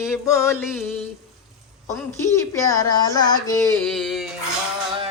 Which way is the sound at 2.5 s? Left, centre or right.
Centre.